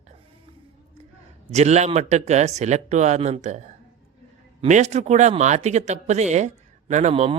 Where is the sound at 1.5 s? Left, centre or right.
Right.